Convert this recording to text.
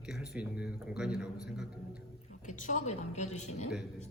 할 수 있는 공간이라고 생각됩니다. 이렇게 추억을 남겨주시는. 네.